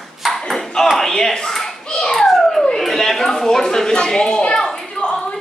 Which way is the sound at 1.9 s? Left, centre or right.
Centre.